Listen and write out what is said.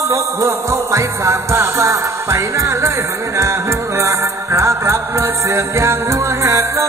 มกห่วงเอาไปฝากป้าป้าไปหน้าเลยหอยหน้าหัวขากลับรถเสือกยางหัวแหกล